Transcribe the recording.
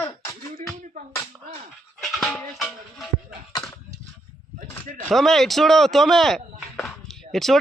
తోమే ఇటు చూడు, తోమే ఇటు చూడు.